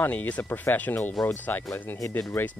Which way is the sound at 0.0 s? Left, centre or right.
Left.